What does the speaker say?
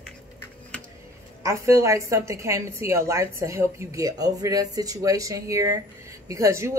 I feel like something came into your life to help you get over that situation here, because you